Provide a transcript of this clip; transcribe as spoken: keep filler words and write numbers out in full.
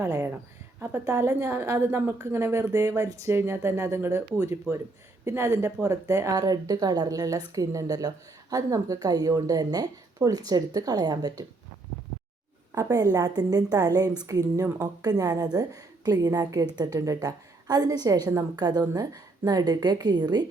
കളയണം. അപ്പോൾ തല ഞാൻ അത് നമുക്കിങ്ങനെ വെറുതെ വലിച്ചു കഴിഞ്ഞാൽ തന്നെ അതിങ്ങോട്ട് ഊരിപ്പോരും. പിന്നെ അതിന്റെ പുറത്തെ ആ റെഡ് കളറിലുള്ള സ്കിന്നുണ്ടല്ലോ, അത് നമുക്ക് കൈ കൊണ്ട് തന്നെ പൊളിച്ചെടുത്ത് കളയാൻ പറ്റും. അപ്പോൾ എല്ലാത്തിന്റെയും തലയും സ്കിന്നും ഒക്കെ ഞാനത് ക്ലീനാക്കി എടുത്തിട്ടുണ്ട് കേട്ടോ. അതിന് ശേഷം നമുക്കതൊന്ന് നടുകെ കീറി.